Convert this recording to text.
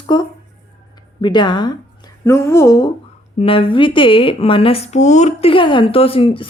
బిడ్డ, నువ్వు నవ్వితే మనస్ఫూర్తిగా.